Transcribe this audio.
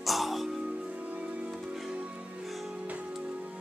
Oh.